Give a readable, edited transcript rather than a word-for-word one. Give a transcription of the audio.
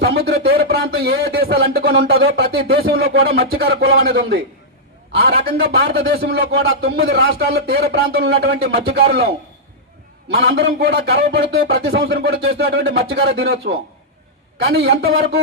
సముద్ర తీర ప్రాంతం ఏ ఏ దేశాలు అంటుకొని ఉంటుందో ప్రతి దేశంలో కూడా మత్స్యకార కులం అనేది ఉంది. ఆ రకంగా భారతదేశంలో కూడా 9 రాష్ట్రాల్లో తీర ప్రాంతంలో ఉన్నటువంటి మత్స్యకారులు మనందరం కూడా గర్వపడుతూ ప్రతి సంవత్సరం కూడా చేస్తున్నటువంటి మత్స్యకార దినోత్సవం. కానీ ఎంతవరకు